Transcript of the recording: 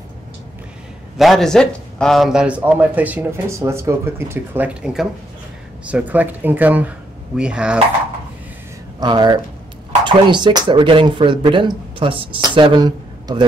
That is it. That is all my place unit phase. So let's go quickly to collect income. So collect income, we have our 26 that we're getting for Britain, plus 7 of their